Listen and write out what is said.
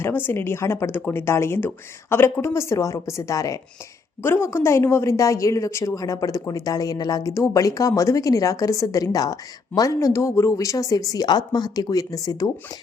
ಭರವಸೆ ನೀಡಿ ಹಣ ಪಡೆದುಕೊಂಡಿದ್ದಾಳೆ ಎಂದು ಅವರ ಕುಟುಂಬಸ್ಥರು ಆರೋಪಿಸಿದ್ದಾರೆ. ಗುರುವಕುಂದ ಎನ್ನುವವರಿಂದ 7 ಲಕ್ಷ ರು ಹಣ ಪಡೆದುಕೊಂಡಿದ್ದಾಳೆ ಎನ್ನಲಾಗಿದ್ದು, ಬಳಿಕ ಮದುವೆಗೆ ನಿರಾಕರಿಸಿದ್ದರಿಂದ ಮನನೊಂದು ಗುರು ವಿಷ ಸೇವಿಸಿ ಆತ್ಮಹತ್ಯೆಗೂ ಯತ್ನಿಸಿದ್ದು.